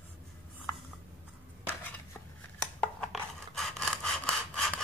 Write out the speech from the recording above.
(no speech)